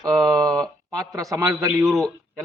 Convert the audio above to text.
ಪಾತ್ರ ಸಮಾಜದಲ್ಲಿ ಇವರು.